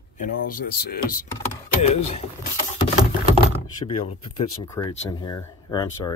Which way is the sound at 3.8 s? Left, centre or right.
Centre.